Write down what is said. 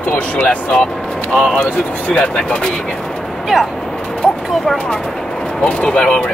Utolsó lesz az szünetnek a vége. Ja, október 3. Október 3.